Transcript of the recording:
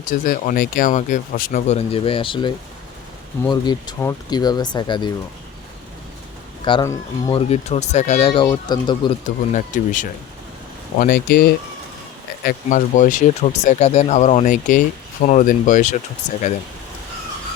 হচ্ছে যে অনেকে আমাকে প্রশ্ন করেন যে ভাই আসলে মুরগির ঠোঁট কিভাবে সেকা দিব, কারণ মুরগির ঠোঁট সেকা দেখা অত্যন্ত গুরুত্বপূর্ণ একটি বিষয়। অনেকে 1 মাস বয়সে ঠোঁট সেকা দেন, আবার অনেকেই 15 দিন বয়সে ঠোঁট সেকা দেন।